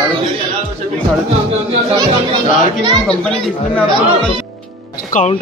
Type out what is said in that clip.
350 की हम कंपनी की, इसलिए मैं आपको लोकल। काउंटर।